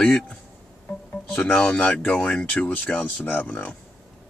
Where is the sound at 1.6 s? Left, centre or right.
Left.